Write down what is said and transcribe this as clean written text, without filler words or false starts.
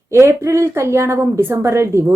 ഏപ്രിലിൽ കല്യാണവും ഡിസംബറിൽ.